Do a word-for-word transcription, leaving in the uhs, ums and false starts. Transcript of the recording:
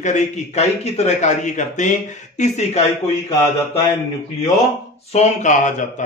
एक इकाई की तरह कार्य करते हैं। इस इकाई को ही कहा जाता है न्यूक्लियोसोम कहा जाता है।